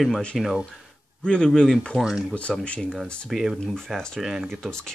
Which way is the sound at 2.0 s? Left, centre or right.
Centre.